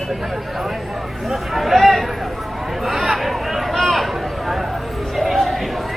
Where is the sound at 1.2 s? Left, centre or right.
Centre.